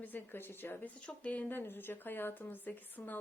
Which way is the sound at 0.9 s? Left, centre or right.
Centre.